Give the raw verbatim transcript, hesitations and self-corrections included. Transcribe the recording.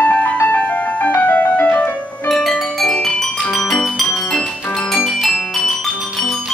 (no speech)